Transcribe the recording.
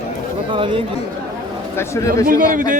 ভুল গরিবি দে।